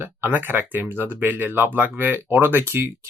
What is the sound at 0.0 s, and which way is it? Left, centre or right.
Speech, right.